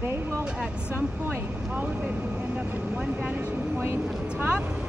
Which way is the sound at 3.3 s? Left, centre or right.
Right.